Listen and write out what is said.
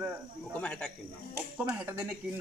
ඔක්කොම 60ක් ඉන්නවා. ඔක්කොම 60 දෙනෙක් ඉන්නවා.